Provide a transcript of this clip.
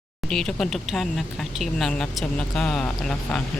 สดีทุกคนทุกท่านนะคะ ที่กำลังรับชมแล้วก็รับฟัง